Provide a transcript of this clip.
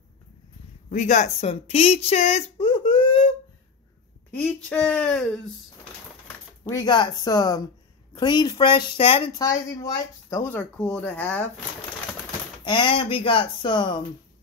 We got some peaches. Woohoo! Peaches. We got some clean, fresh sanitizing wipes. Those are cool to have. And we got some